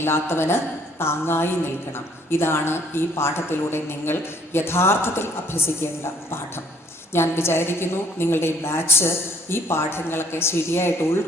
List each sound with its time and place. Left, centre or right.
0.0 s a woman's voice: left
7.1 s a woman's voice: left